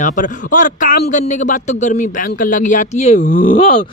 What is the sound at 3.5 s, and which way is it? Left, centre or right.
Groan, left.